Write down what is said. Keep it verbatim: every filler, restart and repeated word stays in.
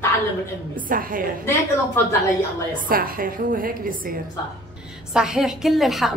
تعلم من أمي. صحيح. اثنين لهم فضل علي، الله يرحمه. صحيح، هو هيك بيصير. صح. صحيح، كل الحق.